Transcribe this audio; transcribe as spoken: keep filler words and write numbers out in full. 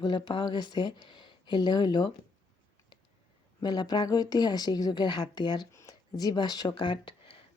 গুলো পাওয়া গেছে হেলে হইল মেলা প্রাগৈতিহাসিক যুগের হাতিয়ার, জীবাশ্ম কাঠ।